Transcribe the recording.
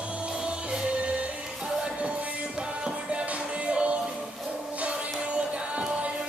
Yeah, I like the way you ride with that booty on me. Shawty, you a die while you.